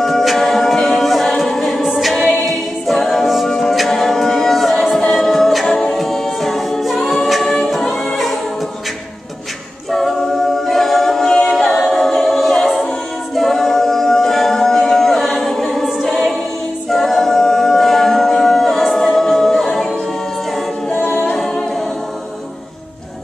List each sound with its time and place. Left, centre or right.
0.0 s a capella: centre
7.7 s music: centre
9.8 s a capella: centre
20.9 s a capella: left